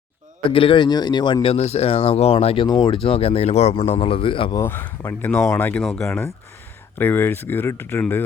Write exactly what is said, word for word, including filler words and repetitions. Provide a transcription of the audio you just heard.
പ്ലഗിൽ കഴിഞ്ഞു. ഇനി വണ്ടി ഒന്ന് സ് നമുക്ക് ഓണാക്കി ഒന്ന് ഓടിച്ച് നോക്കാം, എന്തെങ്കിലും കുഴപ്പമുണ്ടോ എന്നുള്ളത്. അപ്പോൾ വണ്ടി ഒന്ന് ഓണാക്കി നോക്കുകയാണ്. റിവേഴ്സ് ഗിയർ ഇട്ടിട്ടുണ്ട്.